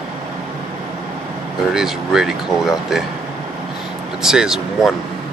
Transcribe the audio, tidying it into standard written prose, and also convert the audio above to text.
But it is really cold out there. It says 1.